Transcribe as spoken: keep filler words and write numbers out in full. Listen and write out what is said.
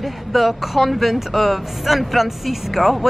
The convent of San Francisco.